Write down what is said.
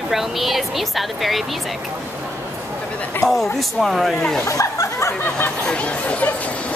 Romy is Musa, the fairy of music. Over there. Oh, this one right here.